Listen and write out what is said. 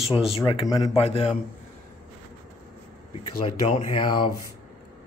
This was recommended by them because I don't have